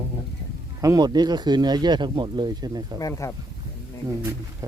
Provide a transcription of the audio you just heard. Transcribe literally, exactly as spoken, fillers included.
ทั้งหมดนี้ก็คือเนื้อเยื่อทั้งหมดเลยใช่ไหมครับ แม่นครับ อืมครับ